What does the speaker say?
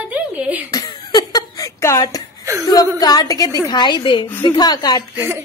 देंगे। काट, तू अब काट के दिखाई दे, दिखा काट के।